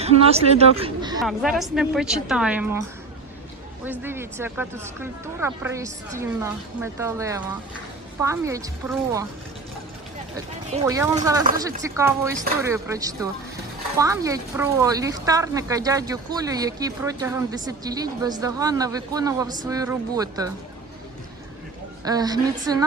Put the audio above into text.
Внаслідок. Так, зараз ми почитаємо. Ось дивіться, яка тут скульптура пристінна металева. Пам'ять про. О, я вам зараз дуже цікаву історію прочту. Пам'ять про ліхтарника дядю Колю, який протягом десятиліть бездоганно виконував свою роботу. Меценат.